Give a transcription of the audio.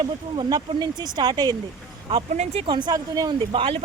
ప్రభుత్వం ఉన్నప్పటి నుంచి స్టార్ట్ అయింది, అప్పటి నుంచి కొనసాగుతూనే ఉంది. వాళ్ళు.